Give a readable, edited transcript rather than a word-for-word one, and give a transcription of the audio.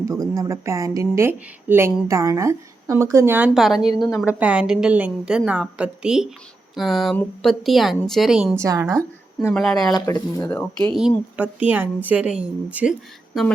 പോകുന്നത് നമ്മുടെ പാൻറ്റിന്റെ ലെങ്താണ്. നമുക്ക് ഞാൻ പറഞ്ഞിരുന്നു നമ്മുടെ പാൻറ്റിന്റെ ലെങ്ത് 35.5 ഇഞ്ചാണ് നമ്മൾ അടയാളപ്പെടുത്തുന്നത്. ഓക്കെ, ഈ 35.5 ഇഞ്ച് നമ്മൾ.